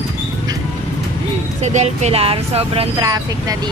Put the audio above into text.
Sa Del Pilar, sobrang traffic na dito.